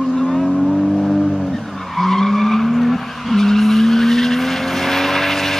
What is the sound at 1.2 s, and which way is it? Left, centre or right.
Vehicle, centre.